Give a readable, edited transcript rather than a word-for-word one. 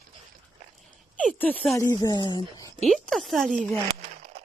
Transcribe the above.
Itt a Sullivan! Itt a Sullivan!